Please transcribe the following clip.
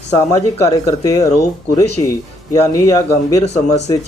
सामाजिक कार्यकर्ते रऊफ कुरेशी यांनी या गंभीर समस्येची.